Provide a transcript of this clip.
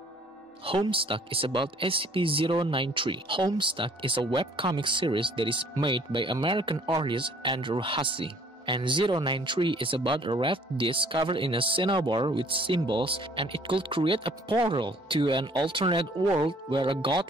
Homestuck is about SCP-093. Homestuck is a webcomic series that is made by American artist Andrew Hussie. And 093 is about a red disc covered in a cinnabar with symbols, and it could create a portal to an alternate world where a god